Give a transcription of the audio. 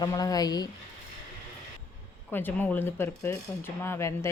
மிளகாயி, கொஞ்சமாக உளுந்து பருப்பு, கொஞ்சமாக வெந்தயம்.